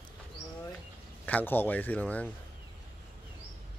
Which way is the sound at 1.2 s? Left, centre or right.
Centre.